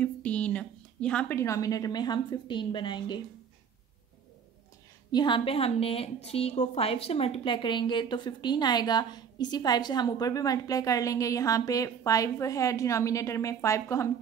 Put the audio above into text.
15। यहाँ पे डिनोमिनेटर में हम 15 बनाएंगे। यहाँ पे हमने 3 को 5 से मल्टीप्लाई करेंगे तो 15 आएगा। इसी 5 से हम ऊपर भी मल्टीप्लाई कर लेंगे। यहाँ पे 5 है डिनोमिनेटर में, 5 को हम